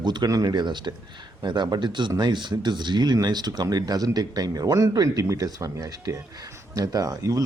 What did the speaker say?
ಗುದ್ಕೊಂಡು ನಡೆಯೋದಷ್ಟೇ, ಆಯಿತಾ? But it is nice, it is really nice to come. It doesn't take time here. 120 meters ಸ್ವಾಮಿ, ಅಷ್ಟೇ, ಆಯಿತಾ? You will.